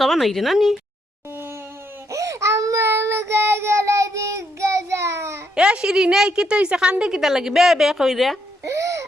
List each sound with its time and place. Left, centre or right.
0.0 s a woman's voice: centre
2.0 s child singing: right
5.5 s a woman's voice: centre
8.6 s a sound: right